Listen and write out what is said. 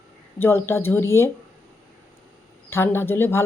জলটা ঝরিয়ে ঠান্ডা জলে ভালো।